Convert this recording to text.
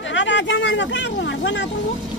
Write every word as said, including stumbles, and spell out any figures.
अब जमानामा कहाँ रुहान बना तुम।